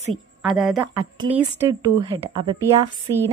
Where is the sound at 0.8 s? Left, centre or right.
Centre.